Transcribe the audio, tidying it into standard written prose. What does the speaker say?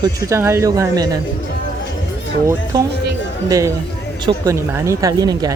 그 주장하려고 하면은 보통 네, 조건이 많이 달리는 게.